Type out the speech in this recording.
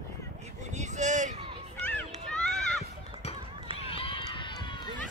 Igu niżej!